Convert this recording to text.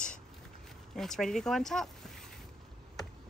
And it's ready to go on top.